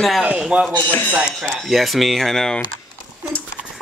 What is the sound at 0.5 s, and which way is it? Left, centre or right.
Speech, right.